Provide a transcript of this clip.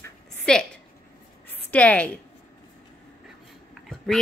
Sit. Stay.